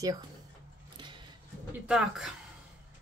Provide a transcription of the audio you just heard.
Всех. Итак.